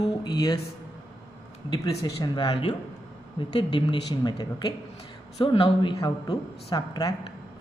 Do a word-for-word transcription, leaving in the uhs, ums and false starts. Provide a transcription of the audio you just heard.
Two years depreciation value with a diminishing method. Okay, so now we have to subtract.